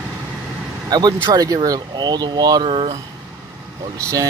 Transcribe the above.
I wouldn't try to get rid of all the water or the sand.